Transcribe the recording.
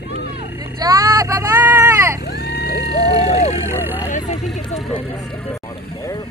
Good job, bye-bye! Yes, I think it's open.